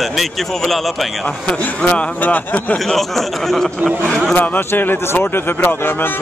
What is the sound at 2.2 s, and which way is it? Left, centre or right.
Speech, left.